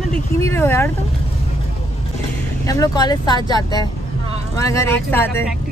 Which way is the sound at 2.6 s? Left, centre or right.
Centre.